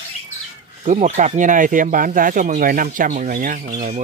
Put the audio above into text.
Cứ một cặp như này thì em bán giá cho mọi người 500 mọi người nhá. Mọi người mua.